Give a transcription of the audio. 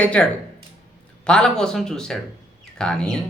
లేచాడు, పాల కోసం చూశాడు. కానీ.